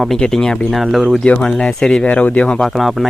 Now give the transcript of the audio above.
அப்படின்னு கேட்டிங்க அப்படின்னா நல்ல ஒரு உத்தியோகம் இல்லை, சரி வேறு உத்தியோகம் பார்க்கலாம் அப்படின்னா.